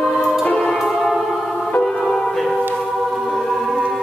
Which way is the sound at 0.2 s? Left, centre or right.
Centre.